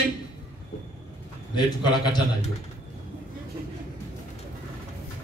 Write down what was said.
Netukalakata nayo.